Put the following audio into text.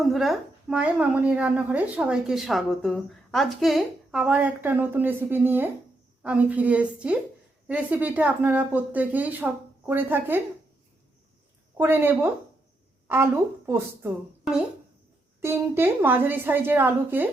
বন্ধুরা, মায়ের মামনির রান্নাঘরে সবাইকে স্বাগত। আজকে আবার একটা নতুন রেসিপি নিয়ে আমি ফিরে এসেছি। রেসিপিটা আপনারা প্রত্যেকেই সব করে থাকেন। করে নেব আলু পোস্ত। আমি তিনটে মাঝারি সাইজের আলুকে